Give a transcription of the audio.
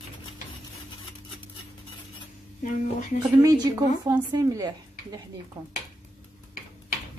نعملو حنا قد ما يجيكم foncé مليح مليح ليكم.